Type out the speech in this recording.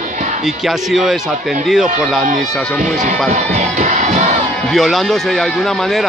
y que ha sido desatendido por la administración municipal, violándose de alguna manera.